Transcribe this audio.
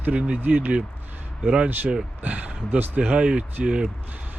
3 неділі раніше достигають.